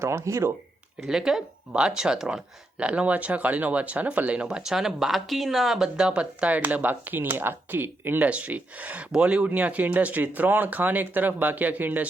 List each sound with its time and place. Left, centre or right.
0.0 s speech: right
1.0 s speech: centre
6.0 s speech: centre